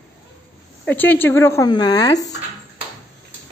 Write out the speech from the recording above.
Uchinchi guruhimiz.